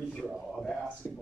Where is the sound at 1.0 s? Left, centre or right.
Left.